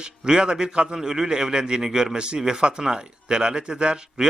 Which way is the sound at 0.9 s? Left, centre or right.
Centre.